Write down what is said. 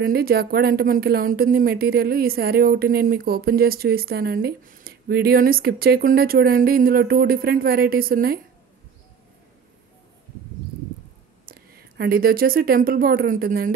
Jacquard అంటే మనకి ఇలా ఉంటుంది మెటీరియల్. ఈ శారీ ఒకటి నేను మీకు ఓపెన్ చేసి చూపిస్తానండి. వీడియోని స్కిప్ చేయకుండా చూడండి. ఇందులో 2 డిఫరెంట్ వెరైటీస్ ఉన్నాయి. అండ్ ఇది వచ్చేసి టెంపుల్ బార్డర్ ఉంటుందండి.